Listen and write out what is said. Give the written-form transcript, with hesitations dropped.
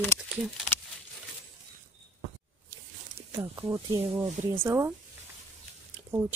Ветки. Так, вот я его обрезала.